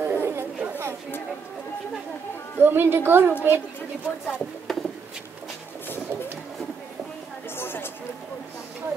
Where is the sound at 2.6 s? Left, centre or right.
Right.